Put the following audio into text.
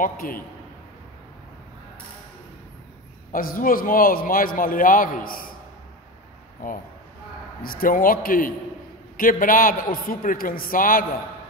Ok. As duas molas mais maleáveis, ó, estão ok. Quebrada ou super cansada,